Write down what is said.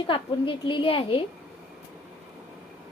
कापून घेतलेली आहे.